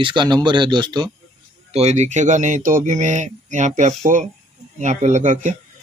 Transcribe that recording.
इसका नंबर है दोस्तों, तो ये दिखेगा नहीं, तो अभी मैं यहाँ पे आपको यहाँ पे लगा के।